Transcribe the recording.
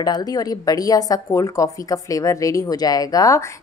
डाल दी और ये बढ़िया सा कोल्ड कॉफ़ी का फ्लेवर रेडी हो जाएगा।